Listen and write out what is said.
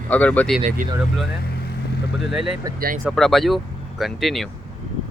અગરબત્તી ને ઘીનો ડબલો ને તો બધું લઈ લઈ, પછી જાય સપડા બાજુ કન્ટિન્યુ.